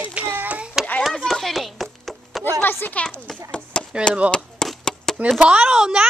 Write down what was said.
But I was kidding. Look my sick hat. Give me the ball. Give me the bottle now!